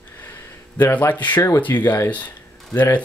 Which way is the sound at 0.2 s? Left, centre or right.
Left.